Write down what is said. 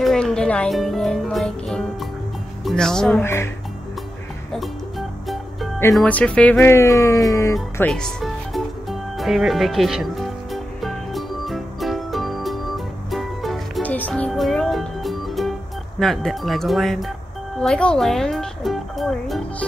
And I began liking. No. Summer. And what's your favorite place? Favorite vacation? Disney World. Not Legoland? Legoland, of course.